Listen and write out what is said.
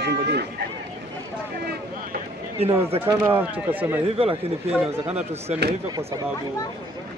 Zimbwe Junior? Inawezekana tukasema hivyo, lakini pia inawezekana tusiseme hivyo kwa sababu